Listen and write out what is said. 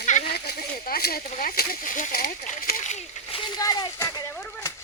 बघा का कसे आहेत, असे आहेत बघा, असे करतात घोटाळा आहे का? तीन गाड्या आहेत काका त्या, बरोबर.